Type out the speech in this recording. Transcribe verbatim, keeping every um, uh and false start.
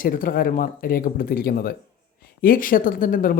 ചരിത്രകാരന്മാർ രേഖപ്പെടുത്തിയിരിക്കുന്നത്. ഈ ക്ഷേത്രത്തിന്റെ നിർമ്മിതി.